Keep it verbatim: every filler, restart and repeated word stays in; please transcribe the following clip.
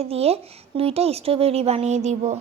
দিয়ে দুইটা স্ট্রবেরি বানিয়ে দিব।